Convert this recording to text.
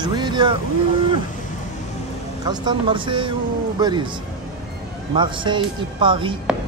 جويليا، خاصة مارسي وباريس، Marseille et Paris.